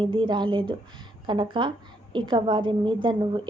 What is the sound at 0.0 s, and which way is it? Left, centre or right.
A woman's voice, centre.